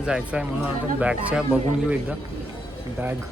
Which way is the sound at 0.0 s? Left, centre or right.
Centre.